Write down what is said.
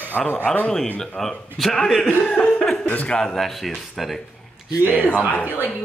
I don't really. Giant. This guy's actually aesthetic. He is. Humble. I feel like you.